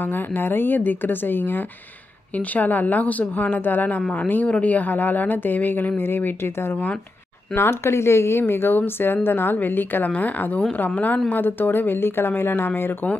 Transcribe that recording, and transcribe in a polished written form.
நிறைய திக்ரு செய்யுங்க. இன்ஷா அல்லாஹ் அல்லாஹு சுப்ஹானஹு வ தஆலா நம்ம அனைவருடைய ஹலாலான தேவைகளையும் நிறைவேற்றி தருவான். நாட்களிலேயே மிகவும் சிறந்த நாள் வெள்ளிக்கிழமை. அதுவும் ரமலான் மாதத்தோட வெள்ளிக்கிழமையில நாம் இருக்கோம்.